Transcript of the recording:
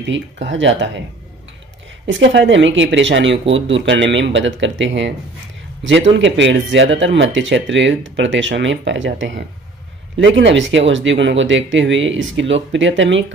भी कहा जाता है। इसके फायदे में कई परेशानियों को दूर करने में मदद करते हैं। जैतून के पेड़ ज़्यादातर मध्य क्षेत्रीय प्रदेशों में पाए जाते हैं, लेकिन अब इसके औषधीय गुणों को देखते हुए इसकी लोकप्रियता में।